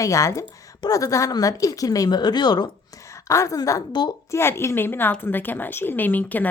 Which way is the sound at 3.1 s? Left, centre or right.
Left.